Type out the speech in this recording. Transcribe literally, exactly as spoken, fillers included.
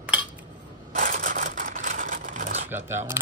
Nice, you got that one.